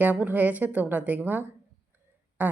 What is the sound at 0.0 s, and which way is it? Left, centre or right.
Speech, right.